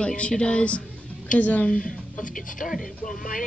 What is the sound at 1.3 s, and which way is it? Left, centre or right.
Speech, left.